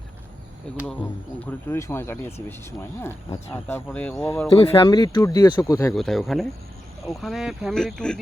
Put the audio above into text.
এগুলো ঘুরে টুরে সময় কাটিয়েছি বেশি সময়। হ্যাঁ। আর তারপরে ও আবার তুমি ফ্যামিলি ট্যুর দিয়েছো কোথায় কোথায় ওখানে? ওখানে ফ্যামিলি ট্যুর।